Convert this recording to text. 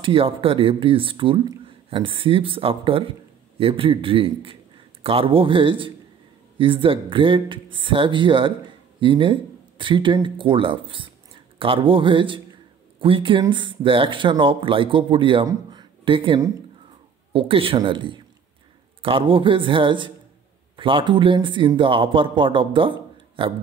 After every stool and sips after every drink. Carbo veg is the great savior in a threatened collapse. Carbo veg quickens the action of lycopodium taken occasionally. Carbo veg has flatulence in the upper part of the abdomen.